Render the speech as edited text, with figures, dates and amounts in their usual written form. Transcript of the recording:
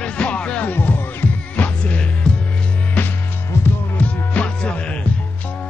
Hardcore. Pace. Butonul și Pace.